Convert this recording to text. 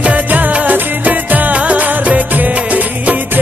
نہ جا دلدار وے کیہڑی۔